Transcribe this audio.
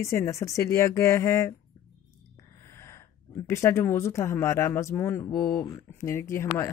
इसे नसर से लिया गया है। पिछला जो मौजू था हमारा मज़मून, वो यानी कि हम।